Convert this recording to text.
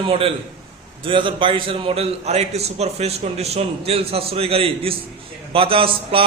Model, 2022-এর model, আরেকটি super fresh condition, তেল সাশ্রয়ী গাড়ি, বাজাজ।